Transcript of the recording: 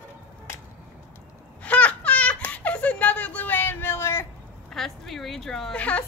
It's another Luann Miller. Has to be redrawn. Has